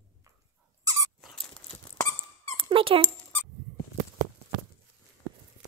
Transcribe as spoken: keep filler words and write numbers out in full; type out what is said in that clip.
My turn.